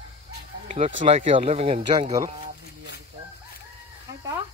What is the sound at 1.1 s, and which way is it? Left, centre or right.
Speech, centre.